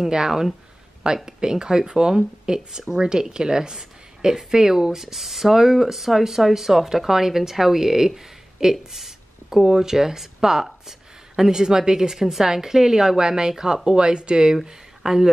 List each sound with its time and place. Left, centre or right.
0.0 s a woman's voice: centre
8.9 s speech: centre
13.8 s a woman's voice: right
14.6 s speech: centre